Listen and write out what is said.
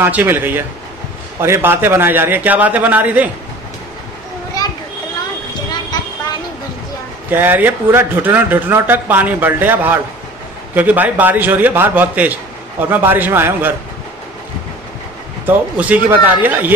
कांची मिल गई है और ये बातें बनाई जा रही है। क्या बातें बना रही थी? पूरा घुटनों घुटनों तक पानी भर गया। कह रही है पूरा घुटनों घुटनों तक पानी भर गया बाहर, क्योंकि भाई बारिश हो रही है बाहर बहुत तेज और मैं बारिश में आया हूँ घर, तो उसी की बता रही है। ये।